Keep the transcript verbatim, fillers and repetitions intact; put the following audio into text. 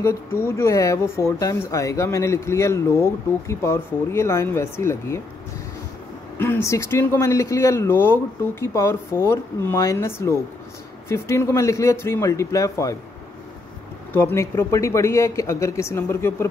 To जो है वो फोर टाइम्स आएगा। मैंने लिख लिया log to की पावर फोर, ये लाइन वैसी लगी है। सिक्सटीन को मैंने लिख लिया log to की power four minus log fifteen को मैंने लिख लिया three multiply five. तो आपने एक प्रॉपर्टी पढ़ी है कि अगर किसी नंबर के ऊपर।